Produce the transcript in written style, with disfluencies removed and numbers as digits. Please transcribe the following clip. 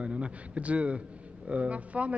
Né? Quer dizer, Uma forma.